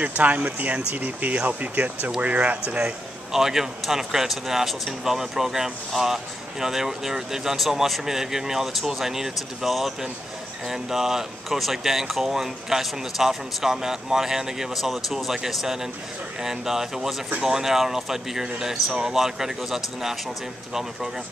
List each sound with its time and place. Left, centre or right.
0.2 s speech: right
3.3 s speech: centre